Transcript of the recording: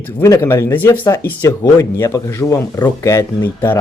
Ви на каналі Назєвса, і сьогодні я покажу вам ракетний таран.